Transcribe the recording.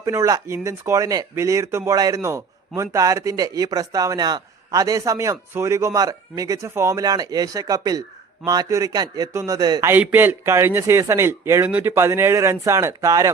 കപ്പിനുള്ള Indian സ്ക്വാഡിനെ വിലയിരുത്തുമ്പോഴായിരുന്നു മുൻ താരത്തിന്റെ ഈ പ്രസ്താവന. അതേസമയം സൂര്യകുമാർ മികച്ച ഫോമിലാണ് ഏഷ്യ കപ്പിൽ മാറ്റുരയ്ക്കാൻ എത്തുന്നത്. IPL കഴിഞ്ഞ സീസണിൽ 717 റൺസാണ് താരം.